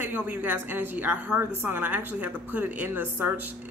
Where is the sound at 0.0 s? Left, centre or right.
Right.